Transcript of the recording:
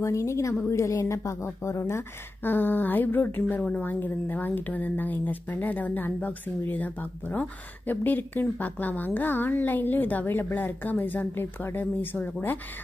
இன்றைக்கி நம்ம வீடியோவில் என்ன பார்க்க போகிறோன்னா, ஐப்ரோ ட்ரிம்மர் ஒன்று வாங்கிட்டு வந்திருந்தாங்க எங்கள் ஹஸ்பண்டு. அதை வந்து அன்பாக்சிங் வீடியோ தான் பார்க்க போகிறோம். எப்படி இருக்குன்னு பார்க்கலாம் வாங்க. ஆன்லைன்லேயும் இது அவைலபிளாக இருக்குது. அமேசான், ஃப்ளிப்கார்டு, மீஷோவில் கூட.